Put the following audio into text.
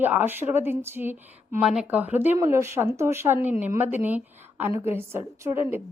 ఆశీర్వదించి మన యొక్క హృదయములో సంతోషాన్ని, నెమ్మదిని అనుగ్రహిస్తాడు. చూడండి.